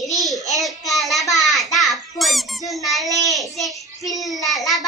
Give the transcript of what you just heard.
ఎల్కల బాధ, పొద్దున లేసే పిల్లల.